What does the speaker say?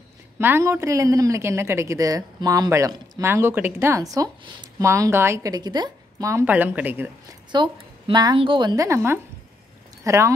Mango ட்ரீலேருந்து நம்மளுக்கு என்ன கிடைக்குது? மாம்பழம், மேங்கோ கிடைக்குதா? ஸோ மாங்காய் கிடைக்குது, மாம்பழம் கிடைக்குது. ஸோ மேங்கோ வந்து நம்ம ரா